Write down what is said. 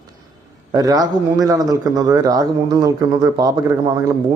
രാഹു മൂന്നിലാണ് നിൽക്കുന്നത്. രാഹു മൂന്നിൽ നിൽക്കുന്നത് പാപഗ്രഹമാണെങ്കിലും.